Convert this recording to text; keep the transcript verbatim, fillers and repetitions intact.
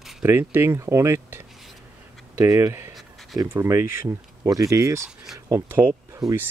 Printing on it. There, the information what it is. On top we